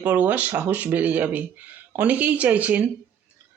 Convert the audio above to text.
পড়ুয়ার সাহস বেড়ে যাবে। অনেকেই চাইছেন।